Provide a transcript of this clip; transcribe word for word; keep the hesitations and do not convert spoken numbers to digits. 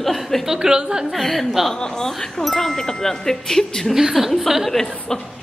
또 그런 상상을 했나? 어, 어. 그럼 사람들이 갑자기 나한테 팁 주는 상상을 했어.